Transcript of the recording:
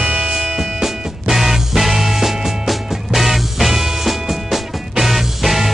(no speech)